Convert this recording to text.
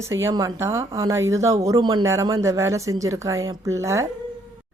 செய்ய மாட்டான். ஆனால் இதுதான் ஒரு மணி நேரமாக இந்த வேலை செஞ்சுருக்கான் என் பிள்ளை.